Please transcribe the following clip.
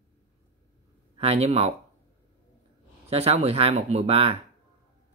2 nhớ 1. 6 6 12 1 13.